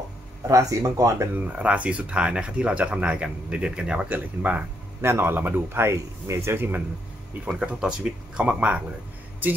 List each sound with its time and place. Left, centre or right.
0.5 s speech: right
1.5 s speech: right
5.0 s speech: right
6.5 s speech: right
7.4 s speech: centre